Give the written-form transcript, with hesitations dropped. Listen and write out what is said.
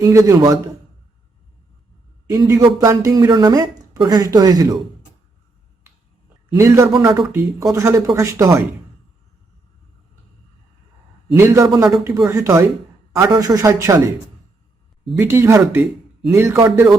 ইংরেজি অনুবাদ Indigo planting mirror নামে প্রকাশিত হয়েছিল। নীলদর্পণ নাটকটি কত সালে প্রকাশিত হয়? নীলদর্পণ নাটকটি প্রকাশিত হয় 1860 সালে। ব্রিটিশ ভারতে নীলকরদের।